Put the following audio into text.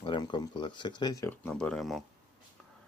Ремкомплект секретів, наберемо.